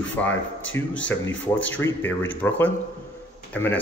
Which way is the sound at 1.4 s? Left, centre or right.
Centre.